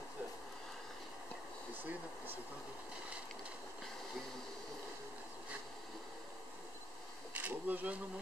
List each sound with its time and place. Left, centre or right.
1.8 s speech: right
7.3 s bee: right